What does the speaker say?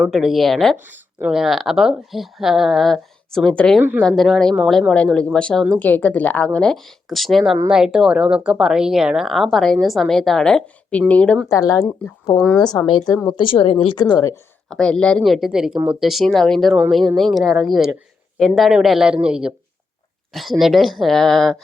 ഇടുകയാണ്. അപ്പോൾ സുമിത്രയും നന്ദനുമാണെങ്കിൽ മോളെ മോളെ എന്ന് വിളിക്കും. പക്ഷെ അതൊന്നും കേൾക്കത്തില്ല. അങ്ങനെ കൃഷ്ണയെ നന്നായിട്ട് ഓരോന്നൊക്കെ പറയുകയാണ്. ആ പറയുന്ന സമയത്താണ് പിന്നീടും തല്ലാൻ പോകുന്ന സമയത്ത് മുത്തശ്ശി പറയും നിൽക്കുന്നു പറയും. അപ്പോൾ എല്ലാവരും ഞെട്ടിത്തെറിക്കും. മുത്തശ്ശി നവീന്റെ റൂമിൽ നിന്ന് ഇങ്ങനെ ഇറങ്ങി വരും. എന്താണ് ഇവിടെ എല്ലാവരും ചോദിക്കും. എന്നിട്ട്.